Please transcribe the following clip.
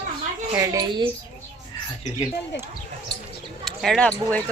હેડે હેડો, આબુ હોય તો.